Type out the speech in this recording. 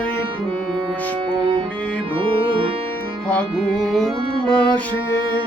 পুষ্প বিভোর ফাগুন মাসে।